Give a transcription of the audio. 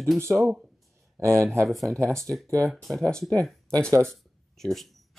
Do so, and have a fantastic, fantastic day. Thanks, guys. Cheers.